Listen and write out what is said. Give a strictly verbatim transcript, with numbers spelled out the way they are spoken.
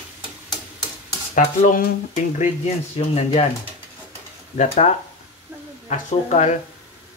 Tatlong ingredients yung nandyan. Gata, asukal,